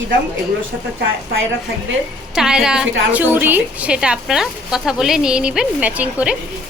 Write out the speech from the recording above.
দাম, এগুলোর সাথে টায়রা থাকবে, টায়রা, চুড়ি, সেটা আপনারা কথা বলে নিয়ে নেবেন ম্যাচিং করে।